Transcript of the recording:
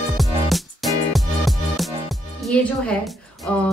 ये जो है।